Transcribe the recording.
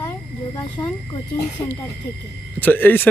যোগাসন coaching centre থেকে। আচ্ছা, এই।